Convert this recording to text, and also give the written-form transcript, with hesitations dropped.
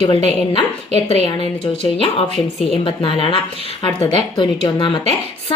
കളുടെ എണ്ണം എത്രയാണ് എന്ന് ചോദിച്ചു കഴിഞ്ഞാൽ ഓപ്ഷൻ സി 84 ആണ്. അടുത്തത് 91-ാമത്തെ.